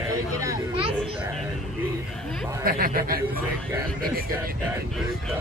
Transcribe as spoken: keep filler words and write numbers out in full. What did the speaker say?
Mind the music and the step and with the